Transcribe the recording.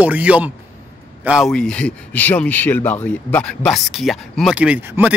Podium. Ah wi, Jean-Michel Basquiat. Manke.